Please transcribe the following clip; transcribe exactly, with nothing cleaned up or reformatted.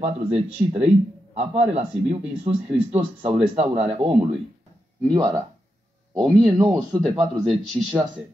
Patruzeci și trei, apare la Sibiu Iisus Hristos sau Restaurarea omului. Mioara. o mie nouă sute patruzeci și șase.